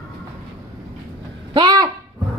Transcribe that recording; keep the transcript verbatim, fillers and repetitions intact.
Ah!